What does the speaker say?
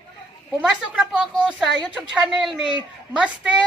Pumasok na po ako sa YouTube channel ni Master.